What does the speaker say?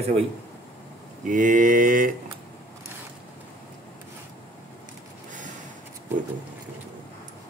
से भाई ये।